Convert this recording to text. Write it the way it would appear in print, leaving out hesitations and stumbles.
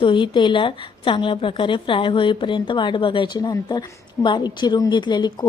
तोही तेलात चांगल्या प्रकारे फ्राय होईपर्यंत वाट बघायची. नंतर बारीक चिरून घेतलेली.